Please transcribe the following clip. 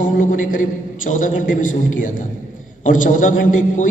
हम लोगों ने करीब 14 घंटे में शूट किया था और 14 घंटे कोई।